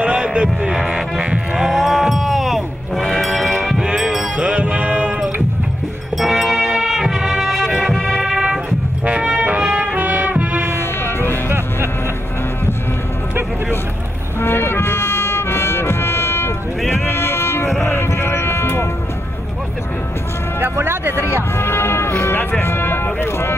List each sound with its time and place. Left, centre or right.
0.0 s heart sounds: centre
0.7 s a sound: centre
3.2 s music: centre
3.8 s music: centre
4.4 s music: right
6.1 s music: centre
9.5 s trumpet: right
9.9 s music: right
10.8 s music: left
14.4 s music: left
20.6 s vehicle: right
21.5 s music: left
22.3 s vehicle: left
22.6 s vehicle: left